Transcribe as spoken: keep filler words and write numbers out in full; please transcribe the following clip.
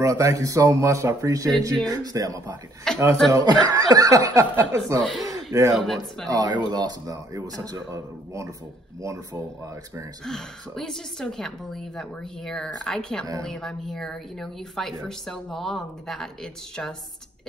Bro, thank you so much. I appreciate you. Did you? Stay out of my pocket. Uh, so, so yeah, but, Oh, that's funny. Uh, it was awesome though. It was such a, a wonderful, wonderful uh, experience this morning. So. We just still can't believe that we're here. I can't Yeah. believe I'm here. You know, you fight Yeah. for so long that it's just,